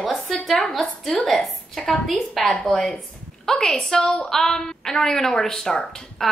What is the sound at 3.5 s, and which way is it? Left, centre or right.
Speech, centre.